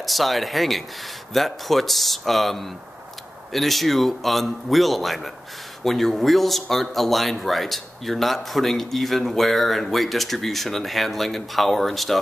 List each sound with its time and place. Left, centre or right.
0.0 s speech: centre